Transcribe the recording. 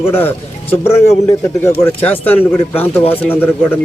కూడా శుభ్రంగా ఉండేటట్టుగా కూడా చేస్తానని కూడా ఈ ప్రాంత వాసులందరూ కూడా.